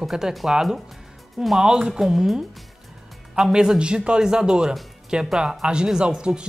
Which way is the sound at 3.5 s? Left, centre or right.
Right.